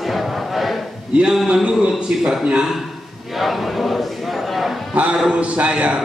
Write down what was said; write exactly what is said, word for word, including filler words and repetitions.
Yang menurut sifatnya harus saya.